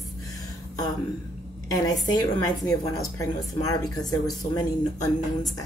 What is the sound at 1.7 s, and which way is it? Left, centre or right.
Speech, centre.